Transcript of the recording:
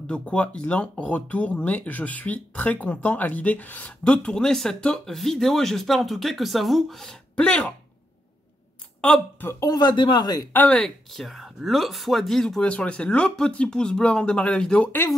De quoi il en retourne, mais je suis très content à l'idée de tourner cette vidéo et j'espère en tout cas que ça vous plaira. Hop, on va démarrer avec le x10. Vous pouvez bien sûr laisser le petit pouce bleu avant de démarrer la vidéo et vous